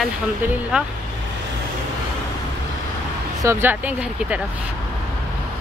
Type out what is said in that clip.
अल्हम्दुलिल्लाह। सो अब जाते हैं घर की तरफ।